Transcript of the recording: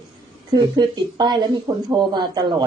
คือติดป้ายแล้วมีคนโทรมาตลอด